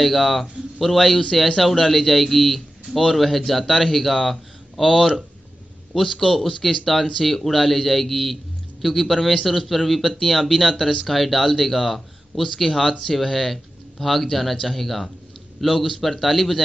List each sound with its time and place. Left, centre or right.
0.0 s a man's voice: centre